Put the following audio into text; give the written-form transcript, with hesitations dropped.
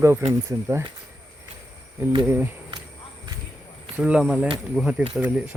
Friends ಅಂತ ಇಲ್ಲಿ ಸುಳ್ಳಮಲೆ ಗುಹಾತೀರ್ಥದಲ್ಲಿ.